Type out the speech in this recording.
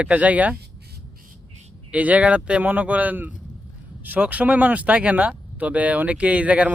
একটা জায়গা। এই জায়গাটাতে মনে করেন সব সময় মানুষ থাকে না, তবে অনেকে এই জায়গার।